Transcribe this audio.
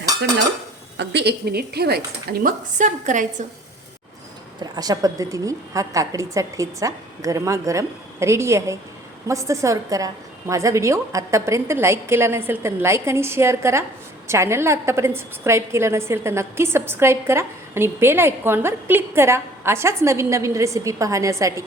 झाकण लावून अगदी 1 मिनिट ठेवायचं आणि मग सर्व करायचं. तर अशा पद्धतीने हा काकडीचा ठेचा गरमागरम रेडी आहे. मस्त सर्व करा. माझा व्हिडिओ आत्तापर्यंत लाईक केला नसेल तर लाईक आणि शेअर करा. चॅनलला आत्तापर्यंत सबस्क्राईब केलं नसेल तर नक्की सबस्क्राईब करा आणि बेल आयकॉनवर क्लिक करा अशाच नवीन नवीन रेसिपी पाहण्यासाठी.